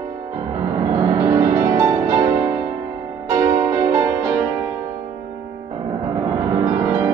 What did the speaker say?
(no speech)